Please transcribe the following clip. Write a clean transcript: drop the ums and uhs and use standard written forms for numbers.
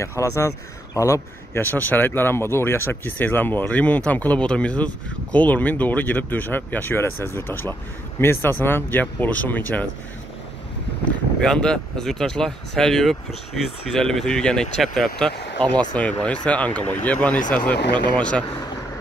Xohlasangiz olib yashash sharoitlari ham bor, to'g'ri yashab ketsangiz ham bo'ladi. Remont ham qilib o'tirmaysiz, qo'l to'g'ri girib to'shab yashayverasiz, yurtdoshlar. Место sini ham gap bo'lishi mumkin emas. Bu yoqda, yurtdoshlar, sal yurib 100-150 metr yurgandan chap tarafda областной больница, onkologiya больница si, hurmatli tomosha.